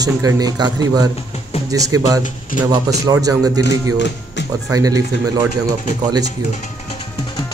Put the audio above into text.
करने एक आखिरी बार, जिसके बाद मैं वापस लौट जाऊंगा दिल्ली की ओर और फाइनली फिर मैं लौट जाऊंगा अपने कॉलेज की ओर।